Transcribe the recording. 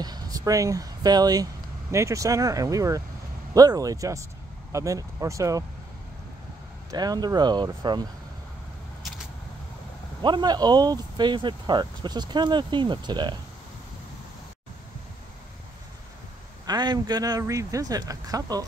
Spring Valley Nature Center, and we were literally just a minute or so down the road from one of my old favorite parks, which is kind of the theme of today. I'm gonna revisit a couple